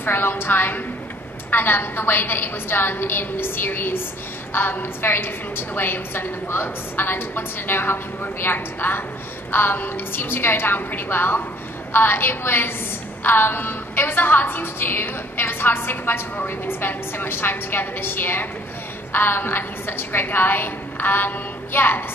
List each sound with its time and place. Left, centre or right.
0.0 s a woman's voice: left